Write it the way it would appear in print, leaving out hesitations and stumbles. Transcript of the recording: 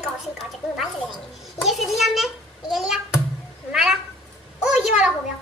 चटनी बाहर चले जाएंगे। ये फिर लिया हमने, ये लिया हमारा, ओ ये वाला हो गया।